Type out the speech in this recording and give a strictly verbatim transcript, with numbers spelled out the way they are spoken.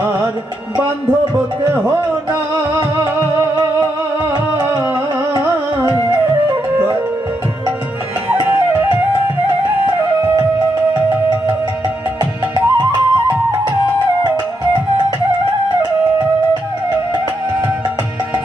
বান্ধব কেহ নাই।